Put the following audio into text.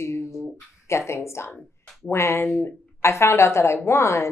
To get things done. When I found out that I won,